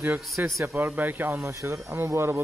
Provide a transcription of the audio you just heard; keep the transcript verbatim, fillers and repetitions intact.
Yok, ses yapar belki anlaşılır ama bu araba.